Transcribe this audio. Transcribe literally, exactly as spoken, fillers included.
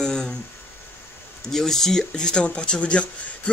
Il y a aussi, juste avant de partir, vous dire que